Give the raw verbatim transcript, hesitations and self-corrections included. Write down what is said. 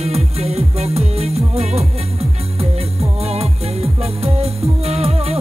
Ke lo ke cho ke mo ke lo ke tua.